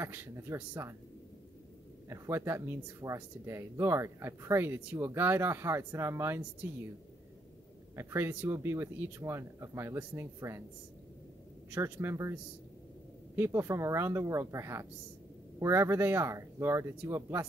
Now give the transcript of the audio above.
Of your Son and what that means for us today. Lord, I pray that you will guide our hearts and our minds to you. I pray that you will be with each one of my listening friends, church members, people from around the world perhaps, wherever they are, Lord, that you will bless.